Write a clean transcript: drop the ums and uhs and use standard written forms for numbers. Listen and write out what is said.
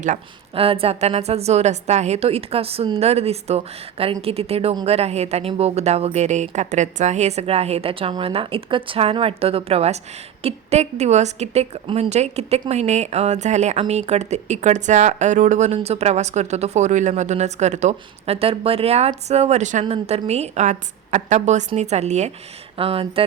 जातानाचा जो रस्ता आहे तो इतका सुंदर दिसतो, कारण की तिथे डोंगर आहेत आणि बोगदा वगैरे कात्रजचा हे सगळं आहे, त्याच्यामुळे ना इतकं छान वाटतो तो प्रवास. कित्येक दिवस, कित्येक म्हणजे कित्येक महिने झाले आम्ही इकडचा रोडवरून जो प्रवास करतो तो फोर व्हीलरमधूनच करतो. तर बऱ्याच वर्षांनंतर मी आज आत्ता बसनी चालली आहे. तर.